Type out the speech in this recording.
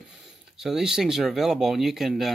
So these things are available, and you can